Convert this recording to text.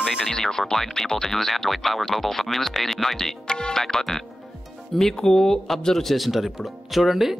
Make it easier for blind people to use Android powered mobile phone. Music 80 90. Back button. మీకు observe చేసింటారు. ఇప్పుడు చూడండి.